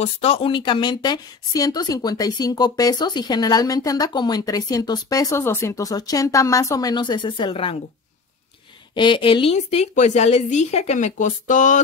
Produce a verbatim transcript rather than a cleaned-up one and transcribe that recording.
Costó únicamente ciento cincuenta y cinco pesos y generalmente anda como en trescientos pesos, doscientos ochenta, más o menos ese es el rango. Eh, el Instinct, pues ya les dije que me costó